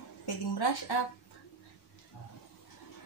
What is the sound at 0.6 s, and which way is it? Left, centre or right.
Speech, left.